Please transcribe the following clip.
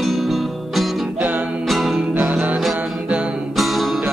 Dun, da, da, dun, dun.